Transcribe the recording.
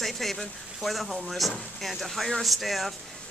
Safe haven for the homeless and to hire a staff.